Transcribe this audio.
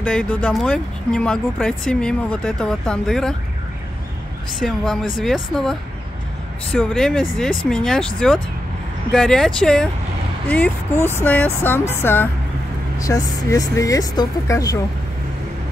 Когда иду домой, не могу пройти мимо вот этого тандыра, всем вам известного. Все время здесь меня ждет горячая и вкусная самса. Сейчас, если есть, то покажу.